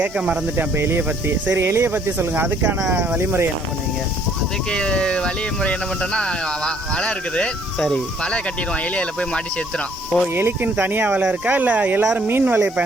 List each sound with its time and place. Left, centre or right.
0.0 s speech: centre
0.5 s speech: right
4.7 s speech: centre
10.3 s speech: right